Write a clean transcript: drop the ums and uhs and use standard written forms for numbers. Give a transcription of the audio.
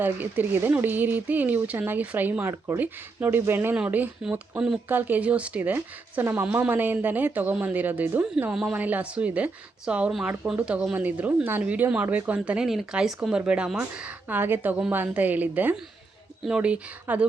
ತಿರುಗಿದೆ ನೋಡಿ. ಈ ರೀತಿ ನೀವು ಚೆನ್ನಾಗಿ ಫ್ರೈ ಮಾಡ್ಕೊಳ್ಳಿ. ನೋಡಿ, ಬೆಣ್ಣೆ ನೋಡಿ, ಒಂದು 3/4 kg ಅಷ್ಟಿದೆ. ಸೊ ನಮ್ಮ ಅಮ್ಮ ಮನೆಯಿಂದನೇ ತೊಗೊಂಬಂದಿರೋದು ಇದು. ನಮ್ಮ ಅಮ್ಮ ಮನೇಲಿ ಹಸು ಇದೆ. ಸೊ ಅವ್ರು ಮಾಡಿಕೊಂಡು ತೊಗೊಂಬಂದಿದ್ರು. ನಾನು ವೀಡಿಯೋ ಮಾಡಬೇಕು ಅಂತಲೇ ನೀನು ಕಾಯಿಸ್ಕೊಂಬರ್ಬೇಡ ಅಮ್ಮ, ಹಾಗೆ ತೊಗೊಂಬ ಅಂತ ಹೇಳಿದ್ದೆ. ನೋಡಿ ಅದು.